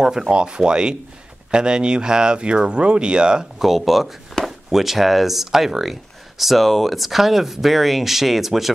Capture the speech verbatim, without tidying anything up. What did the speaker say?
More of an off-white. And then you have your Rhodia Goldbook, which has ivory. So it's kind of varying shades, which